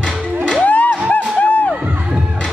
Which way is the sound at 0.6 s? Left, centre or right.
Left.